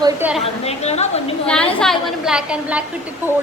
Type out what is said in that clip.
പോയിട്ട് വരാം. ഞാൻ സായിമോനും black and black ഇട്ട്.